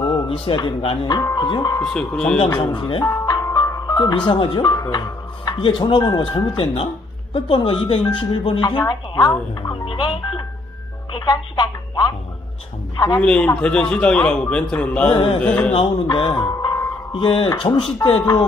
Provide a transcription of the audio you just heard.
있어야 되는 거 아니에요? 그죠? 글쎄, 그래. 정당 사무실에? 좀 이상하죠? 네. 이게 전화번호가 잘못됐나? 끝번호가 261번이죠? 안녕하세요. 네. 국민의힘 대전시당입니다. 아, 참. 국민의힘 대전시당이라고 멘트는 나오는데. 네, 계속 나오는데 이게 정시 때도.